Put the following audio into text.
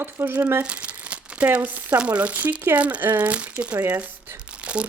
Otworzymy tę z samolocikiem. Gdzie to jest?